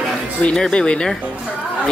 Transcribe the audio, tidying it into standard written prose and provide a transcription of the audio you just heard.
Winner, be winner.